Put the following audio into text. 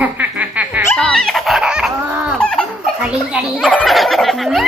Tom. Tom. Halika dito.